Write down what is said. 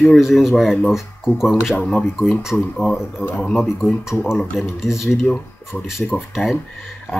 Few reasons why I love KuCoin, which I will not be going through I will not be going through all of them in this video for the sake of time.